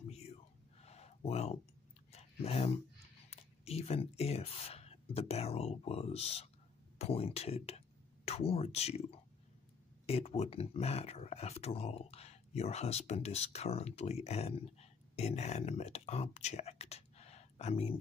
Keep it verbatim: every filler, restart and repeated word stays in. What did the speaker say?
You. Well, ma'am, even if the barrel was pointed towards you, it wouldn't matter. After all, your husband is currently an inanimate object. I mean,